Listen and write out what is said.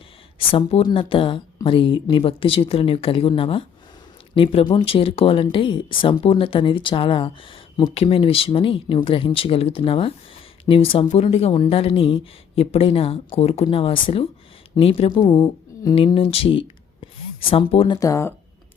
సంపూర్ణత మరి నీ భక్తి జీవితంలో నీవు కలిగి ఉన్నావా? నీ ప్రభువుని చేరుకోవాలంటే సంపూర్ణత అనేది చాలా ముఖ్యమైన విషయమని నువ్వు గ్రహించగలుగుతున్నావా? నీవు సంపూర్ణుడిగా ఉండాలని ఎప్పుడైనా కోరుకున్నావా? అసలు నీ ప్రభువు నిన్నుంచి సంపూర్ణత.